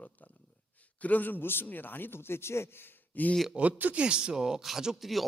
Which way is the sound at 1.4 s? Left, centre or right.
Left.